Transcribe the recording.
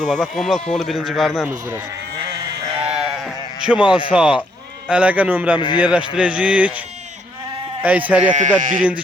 Var. Bax, qomral toğlu birinci qarnı əmizdirir. Kim alsa əlaqə nömrəmizi yerləşdirəcəyik. Əksəriyyəti də birinci.